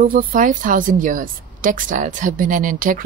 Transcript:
Over 5,000 years, textiles have been an integral